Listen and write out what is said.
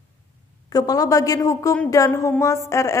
Kepala Bagian Hukum dan Humas